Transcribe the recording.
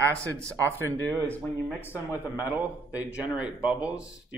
Acids often do is when you mix them with a metal, they generate bubbles. Do